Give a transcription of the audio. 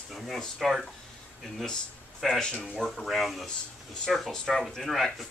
Now I'm going to start in this fashion and work around the circle. Start with interactive.